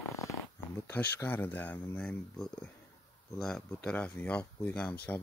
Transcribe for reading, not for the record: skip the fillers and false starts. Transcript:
Bu tashqarida, men bular bu tarafini yopib qo'yganim.